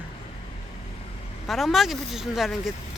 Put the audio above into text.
바람막이 붙여준다는 게.